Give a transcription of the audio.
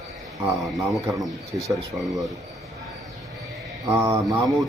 ఆ నామకరణం చేశారు స్వామివారు. ఆ నామం.